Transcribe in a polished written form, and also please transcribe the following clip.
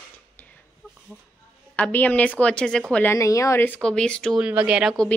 अभी हमने इसको अच्छे से खोला नहीं है और इसको भी स्टूल वगैरह को भी।